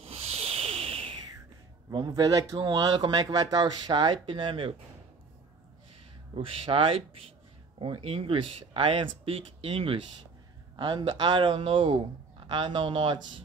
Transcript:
Vamos ver daqui um ano como é que vai estar o shape, né, meu? O shape, o English, I speak English. And I don't know, I know not.